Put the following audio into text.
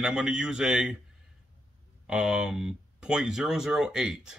And I'm going to use a 0.008.